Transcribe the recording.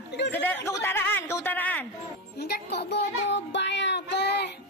Ke utaraan, ke utaraan. Enjâ' kok bobo baya teh.